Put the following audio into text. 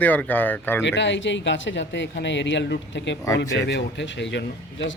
দেওয়ার কারণটা? এটা এই যে এই গাছে যাতে এখানে এরিয়াল রুট থেকে ফল বেয়ে বেয়ে ওঠে সেই জন্য জাস্ট।